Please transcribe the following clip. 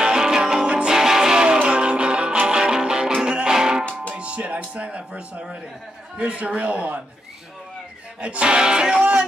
Wait, shit, I sang that verse already. Here's the real one. I 21.